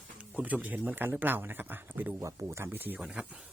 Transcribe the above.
คุณผู้ชมจะเห็นเหมือนกันหรือเปล่านะครับอ่ะเราไปดูว่าปู่ทำพิธีก่อนนะครับ